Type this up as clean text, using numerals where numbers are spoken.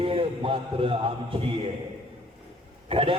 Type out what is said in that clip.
मात्र आमची आहे.